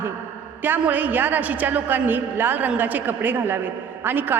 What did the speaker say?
त्यामुळे या राशीच्या लोकांनी लाल रंगाचे कपडे घालावेत आणि काळ्या.